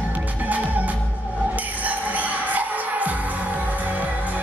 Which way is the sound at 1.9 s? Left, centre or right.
Right.